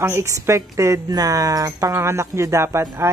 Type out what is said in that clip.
Ang expected na panganganak niya dapat ay